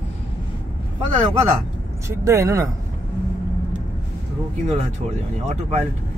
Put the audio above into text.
कता जाउँ, कता? सिधै हेर्नु न। रोकिँदो रहेछ, छोडिदियो भने अटो पाइलट।